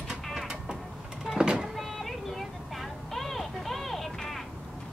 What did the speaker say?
A. Touch the letter, hear the sound. A, A, A.